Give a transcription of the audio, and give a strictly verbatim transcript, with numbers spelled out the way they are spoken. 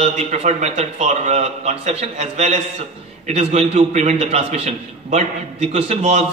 The preferred method for uh, contraception, as well as it is going to prevent the transmission. But the question was.